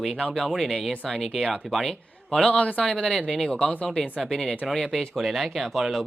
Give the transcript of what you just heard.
ပြီးလှောင်ပြောင်မှုတွေနဲ့ရင်ဆိုင်နေခဲ့ရတာဖြစ်ပါတယ်။ဘောလုံးအားကစားနဲ့ပတ်သက်တဲ့သတင်းတွေကိုအကောင်းဆုံးတင်ဆက်ပေးနေတဲ့ကျွန်တော်ရဲ့ page ကိုလည်း like and follow လုပ်